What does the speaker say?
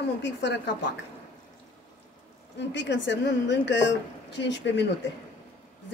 Un pic fără capac. Un pic însemnând încă 15 minute.